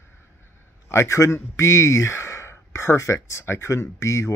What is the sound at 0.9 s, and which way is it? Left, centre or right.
Speech, left.